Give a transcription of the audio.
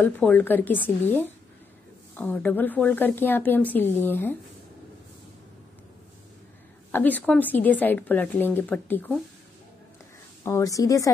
Double fold करके सिलिए और double fold करके यहाँ पे हम सिल लिए हैं। अब इसको हम सीधे साइड पलट लेंगे पट्टी को और सीधे साइड।